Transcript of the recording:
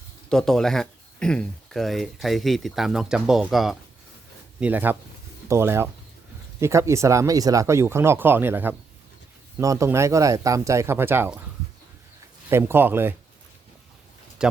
ตัวโตแล้วฮะ เคยใครที่ติดตามน้องจัมโบ้ก็ นี่แหละครับ โตแล้ว นี่ครับอิสระไม่อิสระก็อยู่ข้างนอกคอกนี่แหละครับ นอนตรงไหนก็ได้ตามใจข้าพเจ้า เต็มคอกเลย